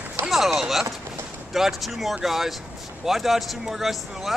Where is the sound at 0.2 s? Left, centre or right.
Right.